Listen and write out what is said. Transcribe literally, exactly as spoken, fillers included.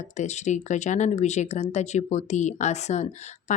लागते. श्री गजानन विजय ग्रंथाची पोथी, आसन.